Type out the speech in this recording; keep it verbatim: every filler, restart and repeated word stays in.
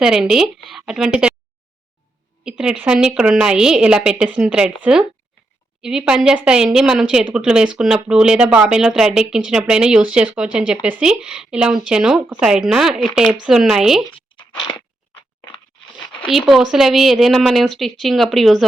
సరేండి. అటువంటి ఈ థ్రెడ్స్ అన్నీ ఇక్కడ ఉన్నాయి. ఇలా పెట్టేసిన థ్రెడ్స్ ఇవి పనిచేస్తాయండి. మనం చేతికుట్లు వేసుకున్నప్పుడు లేదా బాబిన్లో థ్రెడ్ ఎక్కించినప్పుడైనా యూస్ చేసుకోవచ్చు అని చెప్పేసి ఇలా ఉంచాను. ఒక సైడ్న ఈ టేప్స్ ఉన్నాయి. ఈ పోసులు అవి ఏదైనా మనం స్టిచ్చింగ్ అప్పుడు యూజ్.